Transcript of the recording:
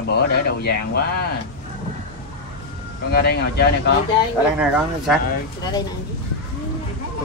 Bữa để đầu vàng quá. Con ra đây ngồi chơi nè con. Ở đây nè con, sao? Ra đây nè.